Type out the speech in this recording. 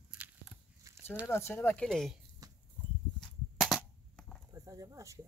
چونه با کلی. پس.